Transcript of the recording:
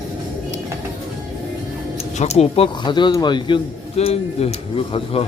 자꾸 오빠 거 가져가지 마. 이건 떼인데 왜 가져가?